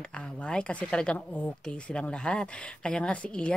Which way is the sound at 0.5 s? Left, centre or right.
Left.